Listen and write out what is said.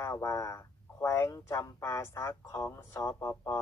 ວ່າ ແຂວງຈຳປາສັກຂອງ ສປປ.